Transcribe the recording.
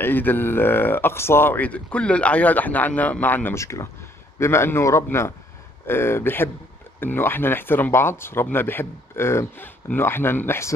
عيد الأقصى وعيد كل الأعياد، إحنا عنا ما عنا مشكلة، بما أنه ربنا بيحب أنه إحنا نحترم بعض، ربنا بيحب أنه إحنا نحسن.